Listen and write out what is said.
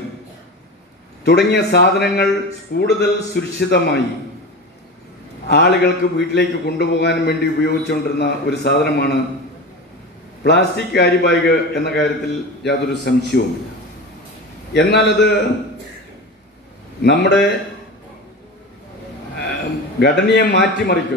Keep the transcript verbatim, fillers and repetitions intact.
തുടങ്ങിയ സാധനങ്ങൾ കൂടുതൽ സുരക്ഷിതമായി ആളുകൾക്ക് വീട്ടിലേക്ക് കൊണ്ടുപോകാൻ വേണ്ടി ഉപയോഗിച്ചുകൊണ്ടിരുന്ന ഒരു സാധനമാണ് plastic carry bag എന്ന കാര്യത്തിൽ യാതൊരു സംശയവുമില്ല. എന്നാലത് നമ്മുടെ ഘടനയെ മാറ്റിമറിക്കും.